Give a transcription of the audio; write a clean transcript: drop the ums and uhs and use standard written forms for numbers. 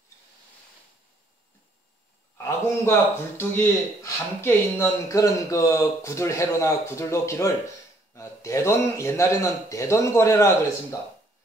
아궁과 굴뚝이 함께 있는 그런 그 구들해로나 구들놓기를 옛날에는 대돈고래라 그랬습니다.